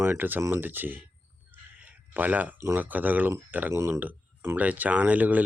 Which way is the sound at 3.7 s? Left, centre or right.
Right.